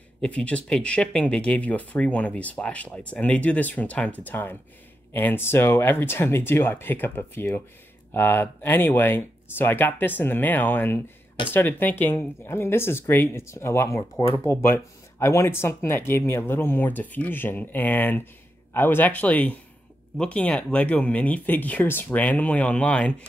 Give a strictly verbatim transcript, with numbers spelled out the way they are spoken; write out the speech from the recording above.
If you just paid shipping, they gave you a free one of these flashlights, and they do this from time to time. And so every time they do, I pick up a few. Uh, anyway, so I got this in the mail, and I started thinking, I mean, this is great. It's a lot more portable, but I wanted something that gave me a little more diffusion. And I was actually looking at Lego minifigures randomly online.